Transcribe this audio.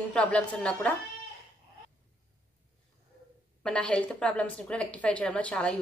Problems ఉన్నా కూడా మన హెల్త్ ప్రాబ్లమ్స్ని కూడా రెక్టిఫై చేయడంలో చాలా.